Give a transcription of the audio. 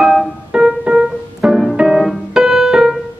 (no speech)